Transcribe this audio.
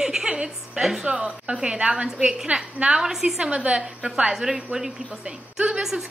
It's special. Okay, that one's, wait, can I, now I want to see some of the replies. What do people think? Todos meus.